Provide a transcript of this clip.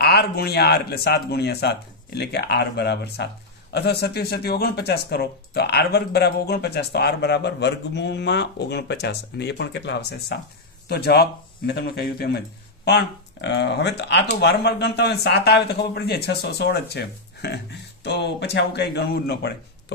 R ગુણ્યા R એટલે 7 ગુણ્યા 7, એટલે કે આર બરાબર 7. અથવા 27 27 49 કરો તો આર વર્ગ બરાબર 49, તો આર બરાબર વર્ગમૂળમાં 49 અને એ પણ કેટલા આવશે? 7. તો જવાબ મેં તમને કહ્યું તેમ જ. પણ હવે તો આ તો વારંવાર ગણતા હોય, 7 આવે તો ખબર પડી જાય 616 જ છે, તો પછી આવું કંઈ ગણવું જ ન પડે. તો.